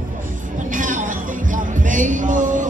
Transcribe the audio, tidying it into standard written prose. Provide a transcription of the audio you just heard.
But now I think I'm able.